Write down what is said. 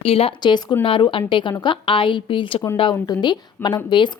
ఇలా చేసుకున్నారు అంటే కనుక ఆయిల్ పీల్చకుండా ఉంటుంది. మనం.